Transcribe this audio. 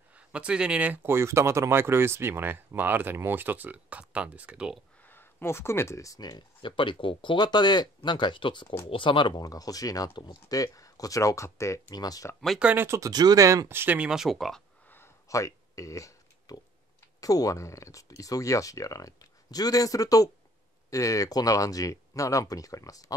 まあ、ついでにね、こういう二股のマイクロ USB もね、まあ、新たにもう一つ買ったんですけど、もう含めてですね、やっぱりこう小型でなんか一つこう収まるものが欲しいなと思って、こちらを買ってみました。まあ、一回ね、ちょっと充電してみましょうか。はい。今日はね、ちょっと急ぎ足でやらないと。充電すると、こんな感じなランプに光ります。